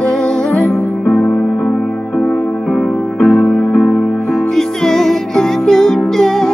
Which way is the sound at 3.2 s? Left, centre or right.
Left.